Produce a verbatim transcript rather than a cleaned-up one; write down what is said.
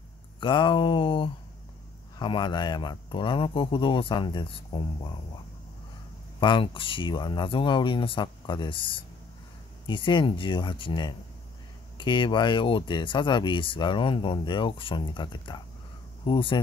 ガオ浜田山虎の子不動産です。こんばんは。バンクシーは謎が売りの作家です。にせんじゅうはちねん、競売大手サザビースがロンドンでオークションにかけた風船。